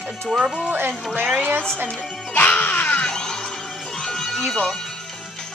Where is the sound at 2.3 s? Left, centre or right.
Left.